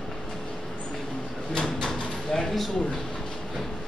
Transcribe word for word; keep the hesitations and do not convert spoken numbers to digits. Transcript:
That he sold.